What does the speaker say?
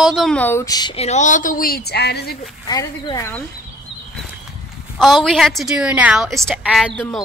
All the mulch and all the weeds out of the ground. All we have to do now is to add the mulch.